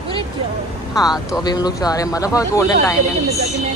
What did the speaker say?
हाँ, तो अभी हम लोग जा रहे हैं मलाबार gold and diamonds.